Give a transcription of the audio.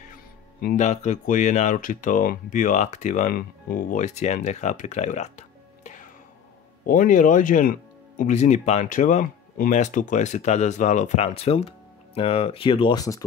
Dakle, koji je naročito bio aktivan u vojsci NDH pri kraju rata. On je rođen u blizini Pančeva, u mestu koje se tada zvalo Francfeld, 1800.